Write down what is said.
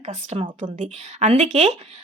కష్టమవుతుంది. అందుకే.